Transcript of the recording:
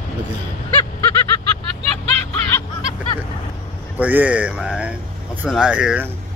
Look at him. But yeah, man, I'm finna out here.